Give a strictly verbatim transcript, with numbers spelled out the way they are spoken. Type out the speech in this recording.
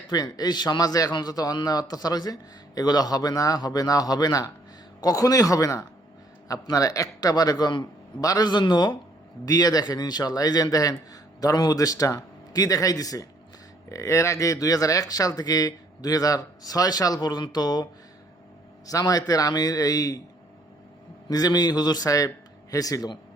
দেখবেন এই সমাজে এখন যত অন্যায় অত্যাচার হয়েছে, এগুলো হবে না, হবে না, হবে না, কখনোই হবে না। আপনারা একটা বার এরকম বারের জন্য দিয়ে দেখেন ইনশাল্লাহ। এই যে দেখেন ধর্ম উপদেষ্টা কি দেখাই দিছে। এর আগে দুই হাজার এক সাল থেকে দুই হাজার ছয় সাল পর্যন্ত জামায়াতের আমির এই নিজামী হুজুর সাহেব হেছিল।